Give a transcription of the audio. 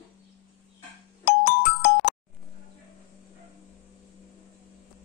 (no speech)